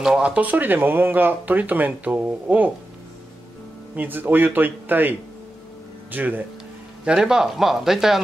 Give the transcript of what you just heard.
後処理でモモンガトリートメントを水、お湯と1対10でやれば、まあ大体。